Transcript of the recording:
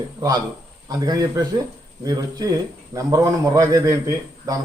రాదు. అందుకని చెప్పేసి మీరు వచ్చి నెంబర్ 1 ముర్రా గేదె ఏంటి, దాని.